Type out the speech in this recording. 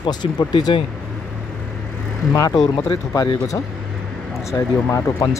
पश्चिमपट्टि चाहिँ माटोहरू मात्रै थुपारिएको छ, सायद यो माटो।